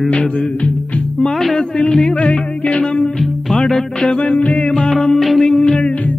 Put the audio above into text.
മനസ്സിൽ നിറയ്ക്കണം. പടച്ചവനെ മറന്നു നിങ്ങൾ.